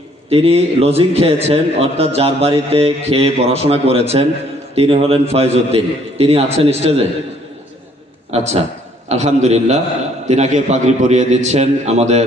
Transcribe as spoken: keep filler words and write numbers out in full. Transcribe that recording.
তিনি লজিং খেয়েছেন, অর্থাৎ যার বাড়িতে খেয়ে পড়াশোনা করেছেন তিনি হলেন ফয়জুদ্দিন। তিনি আছেন স্টেজে? আচ্ছা, আলহামদুলিল্লাহ। তিনাকে পাগড়ি পরিয়ে দিচ্ছেন আমাদের।